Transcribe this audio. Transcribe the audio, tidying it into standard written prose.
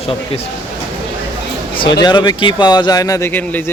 সব কিছু। সৌদি আরবে কি পাওয়া যায় না দেখেন।